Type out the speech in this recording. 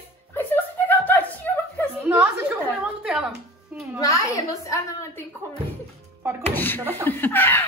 Mas se você pegar o Todinho, eu vou ficar assim. Nossa, acho que eu vou comer uma Nutella. Vai, é você. Ah, não, tem que comer. Pode comer, coração.